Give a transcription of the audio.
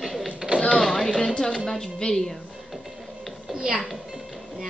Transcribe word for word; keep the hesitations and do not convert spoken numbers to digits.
So, are you gonna talk about your video? Yeah.